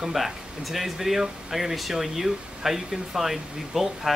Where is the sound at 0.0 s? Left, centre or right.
Centre.